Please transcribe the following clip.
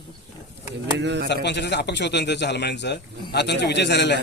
सरपंचाचा अपक्ष होतं त्यांचं हलमाणीचं, आज त्यांचा विजय झालेला आहे.